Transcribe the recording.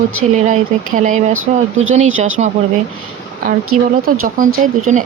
ছেলেরা এতে খেলায় ব্যস্ত, আর দুজনেই চশমা পরবে। আর কি বলতো, যখন চাই দুজনে।